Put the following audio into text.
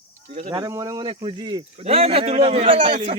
ঠিক আছে। যারে মনে মনে খুঁজি। এই নে, তুলো।